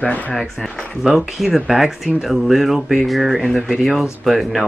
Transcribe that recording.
Backpacks, and low-key the bag seemed a little bigger in the videos, but no,